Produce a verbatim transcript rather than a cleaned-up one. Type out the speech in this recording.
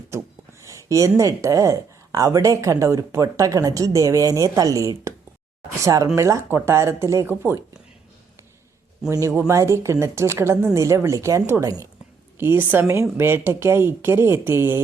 എന്നിട്ട് അവിടെ കണ്ട ഒരു പൊട്ടക്കിണറ്റിൽ ദേവയാനിയെ തള്ളിയിട്ടു. ശർമിള കൊട്ടാരത്തിലേക്ക് പോയി. മുനികുമാരി കിണറ്റിൽ കിടന്ന് നിലവിളിക്കാൻ തുടങ്ങി. ഈ സമയം വേട്ടയ്ക്കായി ഇക്കരെ എത്തിയ.